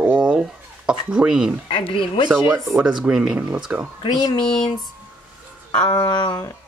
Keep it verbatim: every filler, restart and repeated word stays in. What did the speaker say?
All of green. A green, which is So what what does green mean? Let's go. Green means uh,